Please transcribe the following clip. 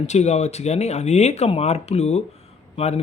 మంచి కావచ్చు, కానీ అనేక మార్పులు వారిని.